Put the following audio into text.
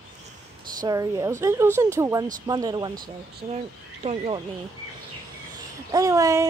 So yeah, it was until Wednesday, Monday to Wednesday, so don't yell at me. Anyway,